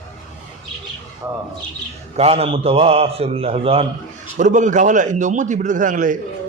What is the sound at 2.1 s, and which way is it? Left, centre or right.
A man's voice, right.